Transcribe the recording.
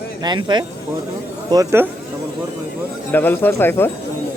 95424454.